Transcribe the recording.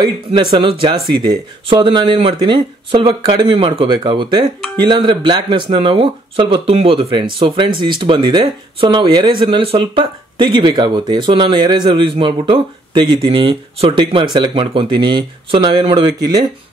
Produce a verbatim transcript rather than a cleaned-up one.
Whiteness ಅನ್ನೋದು ಜಾಸ್ತಿ ಇದೆ. ಸೊ ಅದನ್ನ ನಾನೇನು ಮಾಡ್ತೀನಿ, ಸ್ವಲ್ಪ ಕಡಿಮೆ ಮಾಡ್ಕೋಬೇಕಾಗುತ್ತೆ. ಇಲ್ಲಾಂದ್ರೆ ಬ್ಲ್ಯಾಕ್ನೆಸ್ನ ನಾವು ಸ್ವಲ್ಪ ತುಂಬೋದು friends. So friends ಇಷ್ಟು ಬಂದಿದೆ. ಸೊ ನಾವು ಎರೇಸರ್ನಲ್ಲಿ ಸ್ವಲ್ಪ ತೆಗಿಬೇಕಾಗುತ್ತೆ. ಸೊ ನಾನು ಎರೇಸರ್ ಯೂಸ್ ಮಾಡ್ಬಿಟ್ಟು ತೆಗಿತೀನಿ. So tick mark select ಮಾಡ್ಕೊತೀನಿ. ಸೊ ನಾವೇನು ಮಾಡ್ಬೇಕು, ಇಲ್ಲಿ